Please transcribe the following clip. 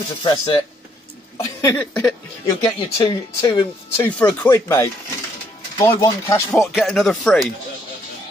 To press it. You'll get you two for a quid, mate. Buy one cash pot, get another free.